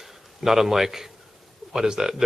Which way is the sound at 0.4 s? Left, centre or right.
Centre.